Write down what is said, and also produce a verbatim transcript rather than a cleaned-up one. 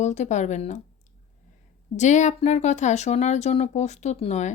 বলতে পারবেন না। যে আপনার কথা শোনার জন্য প্রস্তুত নয়।